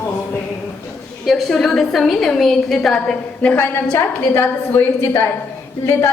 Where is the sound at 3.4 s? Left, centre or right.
Left.